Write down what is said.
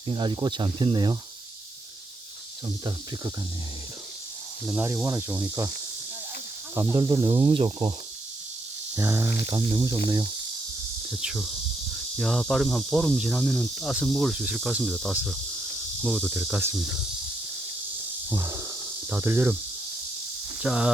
이건 아직 꽃이 안 폈네요. 좀 이따가 필 것 같네요. 여기도. 근데 날이 워낙 좋으니까 감들도 너무 좋고, 야, 감 너무 좋네요. 배추. 야, 빠르면 한 보름 지나면은 따서 먹을 수 있을 것 같습니다. 따서 먹어도 될 것 같습니다. 와, 다들 여름. 자.